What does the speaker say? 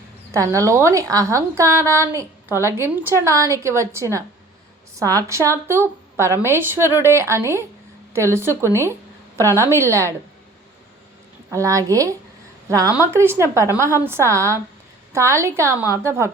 తనలోని అహంకారాన్ని తొలగించడానికి వచ్చిన సాక్షాత్తు పరమేశ్వరుడే అని తెలుసుకుని ప్రణమిల్లాడు. అలాగే రామకృష్ణ పరమహంస కాళికామాత భక్తుడు.